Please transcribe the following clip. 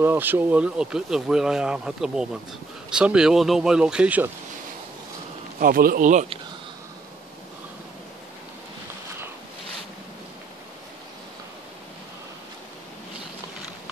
I'll show a little bit of where I am at the moment. Some of you will know my location. Have a little look.